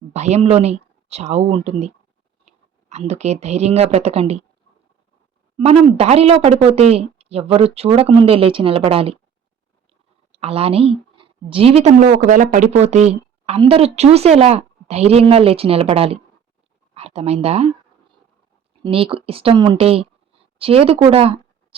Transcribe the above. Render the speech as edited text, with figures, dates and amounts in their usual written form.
భయంలోనే చావు ఉంటుంది. అందుకే ధైర్యంగా బ్రతకండి. మనం దారిలో పడిపోతే ఎవ్వరూ చూడకముందే లేచి నిలబడాలి. అలానే జీవితంలో ఒకవేళ పడిపోతే అందరూ చూసేలా ధైర్యంగా లేచి నిలబడాలి. అర్థమైందా? నీకు ఇష్టం ఉంటే చేదు కూడా.